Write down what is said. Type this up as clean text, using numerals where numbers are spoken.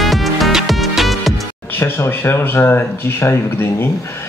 Cieszę się, że dzisiaj w Gdyni